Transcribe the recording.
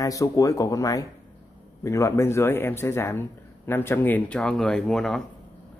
Hai số cuối của con máy. Bình luận bên dưới em sẽ giảm 500.000 cho người mua nó.